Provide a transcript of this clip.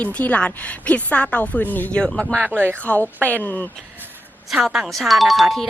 กินที่ร้านพิซซ่าเตาฟืนนี้เยอะมากๆเลย เขาเป็น ชาวต่างชาตินะคะที่